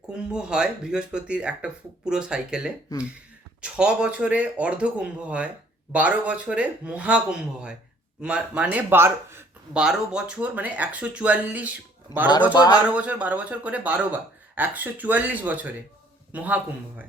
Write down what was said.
কুম্ভ হয় বৃহস্পতির একটা পুরো সাইকেলে। 6 বছরে অর্ধকুম্ভ হয়, 12 বছরে মহাকুম্ভ হয়। মানে 12 বছর মানে 144, 12 বছর 12 বছর 12 বছর করে 12 বার 144 বছরে মহাকুম্ভ হয়।